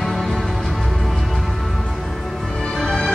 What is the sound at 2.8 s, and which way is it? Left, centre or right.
Music, centre.